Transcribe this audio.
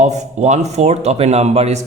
Of 1/4 of a number is.